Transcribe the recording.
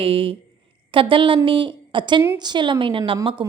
కదలని అచంచలమైన నమ్మకం.